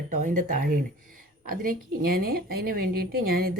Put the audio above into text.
കേട്ടോ, അതിന്റെ താഴെയാണ്. അതിലേക്ക് ഞാൻ അതിന് വേണ്ടിയിട്ട് ഞാനിത്.